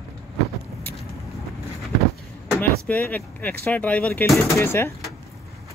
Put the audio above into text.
मैं इस पर एक्स्ट्रा ड्राइवर के लिए स्पेस है।